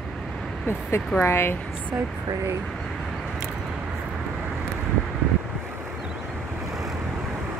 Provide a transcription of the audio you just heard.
With the grey, so pretty.